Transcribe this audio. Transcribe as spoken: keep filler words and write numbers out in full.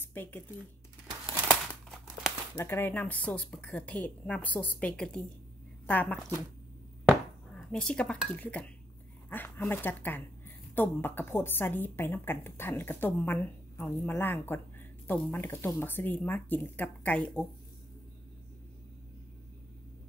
สปาเกตตี แล้วก็ได้น้ำซอสมะเขือเทศ น้ำซอสสปาเกตตี ตามักกิน แม่ชิก็มักกินคือกัน อ่ะเอามาจัดการต้มบักกะโพดซาดีไปน้ำกันทุกท่านแล้วก็ต้มมัน เอานี้มาล่างก่อน ต้มมันแล้วก็ต้มบักซาดีมากินกับไก่อบ